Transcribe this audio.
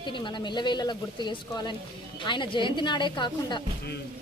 మనం ఎల్లవేళలా గుర్తు చేసుకోవాలని, ఆయన జయంతి నాడే కాకుండా.